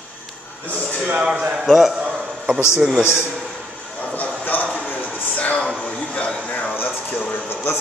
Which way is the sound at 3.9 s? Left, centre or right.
Left.